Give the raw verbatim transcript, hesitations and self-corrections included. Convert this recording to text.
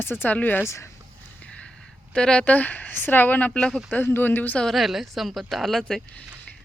असं चालू आहे आज. तर आता श्रावण आपला फक्त दोन दिवसावर राहिला आहे, संपत आलाच आहे.